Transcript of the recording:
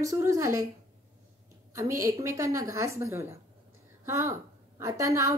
सुरू झाले. आम्ही एकमेकांना घास भरवला. हां, आता नाव.